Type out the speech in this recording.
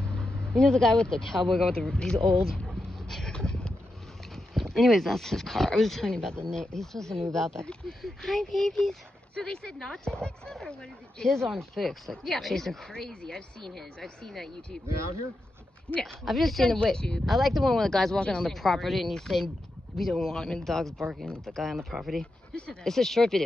You know the guy with the cowboy guy with the, he's old. Anyways, that's his car. I was telling you about the name. He's supposed to move out back. Hi, babies. So they said not to fix them, or what did they? His aren't fixed. Like Jason Yeah, but his are crazy. I've seen his. I've seen that YouTube thing. They out here? No. It's on I've just seen the way. YouTube. I like the one where the guy's walking on the Jason and Corey. property and he's saying, we don't want him, and the dog's barking at the guy on the property. Who said that? It's a short video.